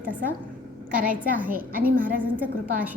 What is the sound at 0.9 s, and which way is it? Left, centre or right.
Speech, right.